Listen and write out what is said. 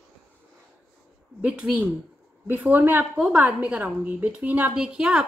Between, before मैं आपको बाद में कराऊंगी। बिटवीन आप देखिए,